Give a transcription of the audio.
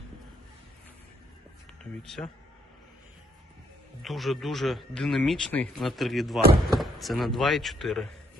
Дивіться. Дуже-дуже динамічний на 3,2. Це на 2,4.